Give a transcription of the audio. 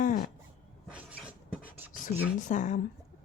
5 03.